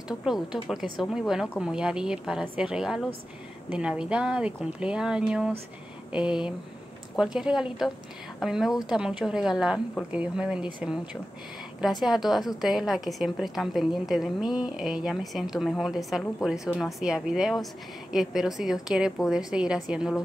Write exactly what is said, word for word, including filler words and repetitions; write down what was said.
Estos productos porque son muy buenos, como ya dije, para hacer regalos de Navidad, de cumpleaños, eh, cualquier regalito. A mí me gusta mucho regalar porque Dios me bendice mucho. Gracias a todas ustedes las que siempre están pendientes de mí. Eh, ya me siento mejor de salud, por eso no hacía videos y espero, si Dios quiere, poder seguir haciéndolos.